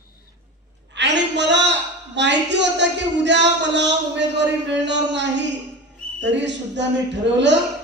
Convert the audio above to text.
आणि मला माहिती होतं की उद्या मला उमेदवारी मिळणार नाही, तरी सुद्धा मी ठरवलं.